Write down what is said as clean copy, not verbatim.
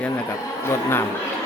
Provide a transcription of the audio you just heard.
ยญแล้วก็รดน้ำ